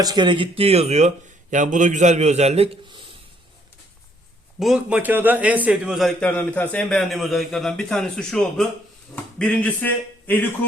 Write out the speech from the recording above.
Kaç kere gittiği yazıyor. Yani bu da güzel bir özellik. Bu makinede en sevdiğim özelliklerden bir tanesi, en beğendiğim özelliklerden bir tanesi şu oldu. Birincisi eli.